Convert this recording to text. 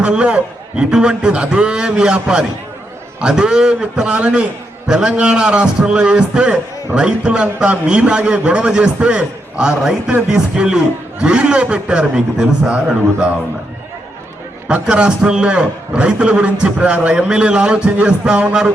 సందర్భంలో ఇటువంటి అదే వ్యాపారి అదే విత్తనాలని తెలంగాణ రాష్ట్రంలో వేస్తే రైతులంతా మీలాగే గొడవ చేస్తే ఆ రైతుని తీసుకెళ్లి జైల్లో పెట్టారు. మీకు తెలుసా అని అడుగుతా ఉన్నాను. పక్క రాష్ట్రంలో రైతుల గురించి ఎమ్మెల్యేలు ఆలోచన చేస్తా ఉన్నారు.